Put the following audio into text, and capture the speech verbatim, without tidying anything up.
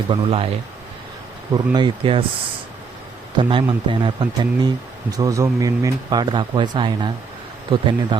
बनवला आहे. पूर्ण इतिहास तर नाही म्हणता येणार, पण त्यांनी जो जो main main part दाखवायचा आहे ना, तो त्यांनी दाख.